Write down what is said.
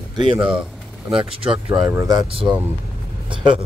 Being an ex-truck driver, that's